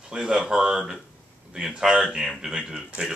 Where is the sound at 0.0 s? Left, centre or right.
Centre.